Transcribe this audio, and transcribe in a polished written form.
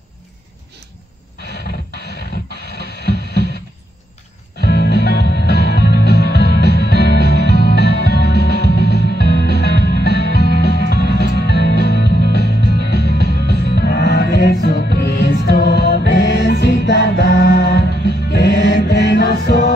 A Jesucristo, ven sin tardar, que entre nosotros.